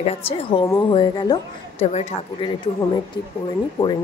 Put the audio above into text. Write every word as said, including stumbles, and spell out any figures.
গেছে, হোমও হয়ে গেল। তো এবারে ঠাকুরের একটু হোমের টিপ পরে নিই, পরে।